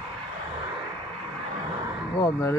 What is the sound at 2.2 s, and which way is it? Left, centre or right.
Speech, centre.